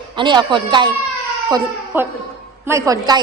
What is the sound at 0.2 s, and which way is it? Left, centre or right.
A woman's voice, centre.